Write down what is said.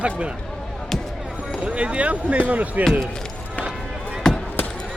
থাকবে না। এই যে আপনি মানুষ নিয়ে যাবে।